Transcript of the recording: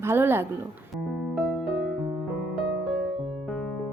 ভালো লাগলো।